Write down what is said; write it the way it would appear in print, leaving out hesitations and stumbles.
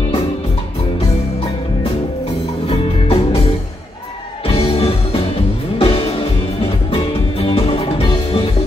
(no speech)